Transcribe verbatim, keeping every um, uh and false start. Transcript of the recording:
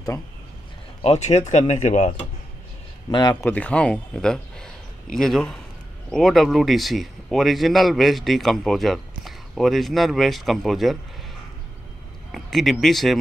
हूँ। और छेद करने के बाद मैं आपको दिखाऊं इधर, ये जो O W D C original waste decomposer, original waste composer की डिब्बी से।